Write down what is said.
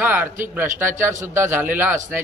आर्थिक भ्रष्टाचार सुद्धा झालेला असण्याची.